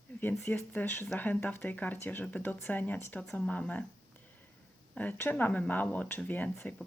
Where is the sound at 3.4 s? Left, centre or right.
Left.